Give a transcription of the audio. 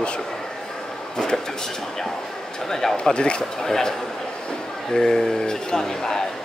どうしよう。もう一回。あ、出てきた。はいはい。